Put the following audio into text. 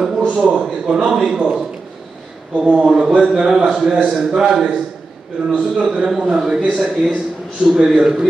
Recursos económicos, como lo pueden tener las ciudades centrales, pero nosotros tenemos una riqueza que es superior.